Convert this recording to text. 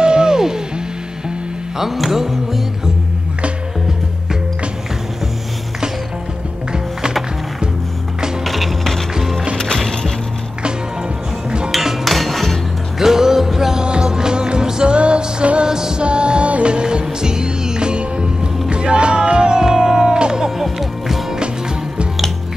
I'm going home. The problems of society.